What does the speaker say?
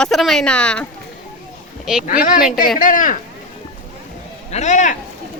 అవసరమైన ఎక్విప్మెంట్. నడవాలా?